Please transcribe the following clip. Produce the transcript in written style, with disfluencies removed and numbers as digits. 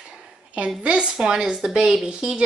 And this one is the baby. He